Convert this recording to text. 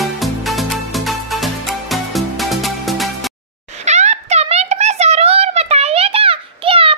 आप कमेंट में जरूर बताइएगा कि।